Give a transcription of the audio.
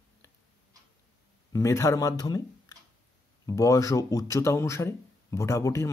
মেধার মাধ্যমে, বয়স ও উচ্চতা অনুসারে, ভোটাভুটির।